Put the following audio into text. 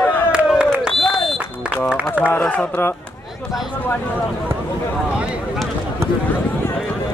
अङ्क 18-17।